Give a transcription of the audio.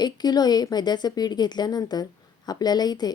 1 kilo हे मैद्याचं पीठ घेतल्यानंतर आपल्याला इथे.